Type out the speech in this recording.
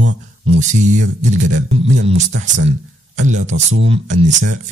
مثير للجدل. من المستحسن ألا تصوم النساء.